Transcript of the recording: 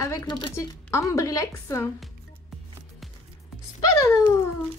Avec nos petits Embrylex. Spadado.